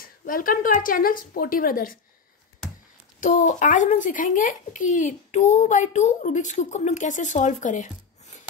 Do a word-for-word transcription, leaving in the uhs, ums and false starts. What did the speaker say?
Welcome to our channel Sporty Brothers. तो आज हम लोग सिखाएंगे कि two by two Rubik's cube को हम लोग कैसे सॉल्व करें।